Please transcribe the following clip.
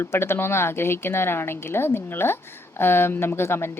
ഉൾപ്പെടുത്തണമെന്ന് ആഗ്രഹിക്കുന്നവരാണെങ്കിൽ നിങ്ങൾ നമുക്ക് കമൻറ്റ്.